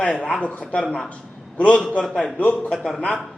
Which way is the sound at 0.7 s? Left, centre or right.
Left.